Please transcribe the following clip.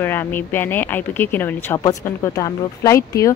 हामी बिहानै आइपुग्यो, किनभने 6:55को त हाम्रो फ्लाइट थियो।